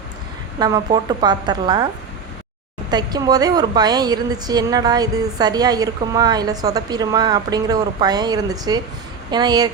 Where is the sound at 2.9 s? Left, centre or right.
Centre.